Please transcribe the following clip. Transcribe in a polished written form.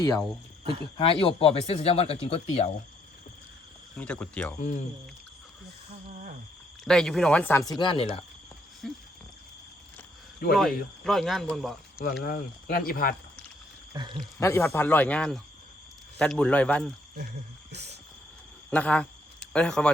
ตี๋ยวหาอีโอปอไปเส้นสัญญาวันก็กินก๋วยเตี๋ยว มีแต่ก๋วยเตี๋ยว อืมได้อยู่พี่น้องวัน30งานนี่แหละ ร้อยงานบนบ่ ว่างานอีพัดงานอีพัดพันร้อยงานจัดบุญ100วันนะคะเอ้ยเขาว่า